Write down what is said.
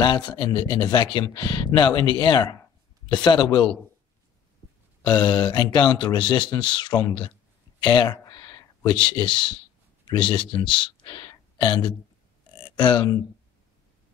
Lead in the vacuum. Now in the air, the feather will encounter resistance from the air, which is resistance, and